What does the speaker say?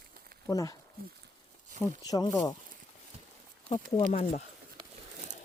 คุณน่ะ คุณสองดอก ครอบครัวมันบ่